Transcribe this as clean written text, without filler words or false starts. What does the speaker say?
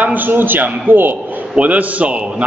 当初讲过，我的手。